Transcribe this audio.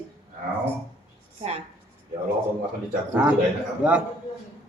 เอา ค่ะ เดี๋ยวรอผมว่าคนที่จับคู่ตัวใดนะครับ เดี๋ยว